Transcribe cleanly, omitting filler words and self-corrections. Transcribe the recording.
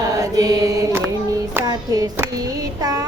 એની સાથે સીતા.